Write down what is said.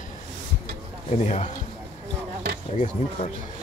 Anyhow, I guess Newport.